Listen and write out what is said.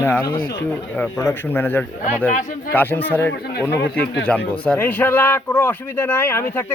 না, আমি একটু প্রোডাকশন ম্যানেজার আমাদের কাশেম স্যারের অনুভূতি একটু জানবো স্যার। ইনশাল্লাহ কোনো অসুবিধা নাই, আমি থাকতে।